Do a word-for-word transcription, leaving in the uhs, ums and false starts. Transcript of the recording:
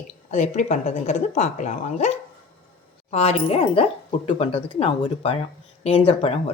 அதை எப்படி பண்ணுறதுங்கிறது பார்க்கலாம் வாங்க. பாருங்க, அந்த புட்டு பண்ணுறதுக்கு நான் ஒரு பழம் நேந்திர பழம்.